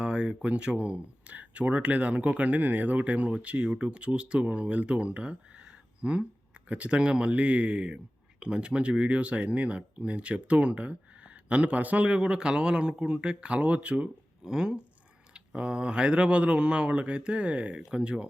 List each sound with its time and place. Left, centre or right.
0.0 s a sound: centre
0.4 s speech: right
14.4 s speech: centre